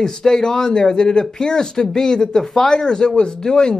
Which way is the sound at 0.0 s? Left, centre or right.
Centre.